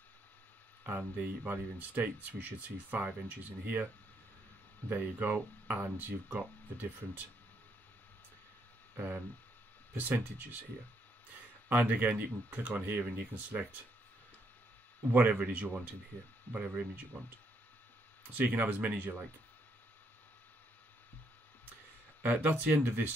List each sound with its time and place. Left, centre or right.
0.8 s speech: right
8.9 s speech: right
11.7 s speech: right
15.0 s speech: right
18.4 s speech: right
22.2 s speech: right